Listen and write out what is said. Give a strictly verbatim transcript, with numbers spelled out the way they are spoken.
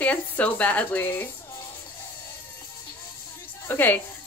Dance so badly. Okay.